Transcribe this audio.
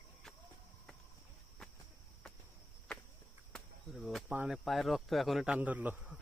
পায়ের রক্ত এখনই টান ধরলো।